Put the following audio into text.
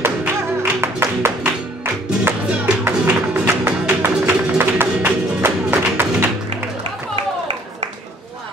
(no speech)